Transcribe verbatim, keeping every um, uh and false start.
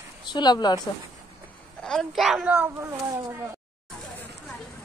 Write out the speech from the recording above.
सुलभ लड्छ। Camera open गरेको।